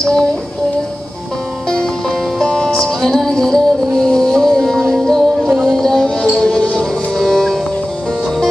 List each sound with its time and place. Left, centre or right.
0.0 s a sound: centre
1.7 s music: centre
3.0 s music: centre
7.2 s music: centre